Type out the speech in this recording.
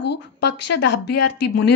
ಪಕ್ಷದ ಅಭ್ಯರ್ಥಿ.